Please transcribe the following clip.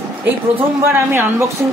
এই প্রথমবার আমি আনবক্সিং।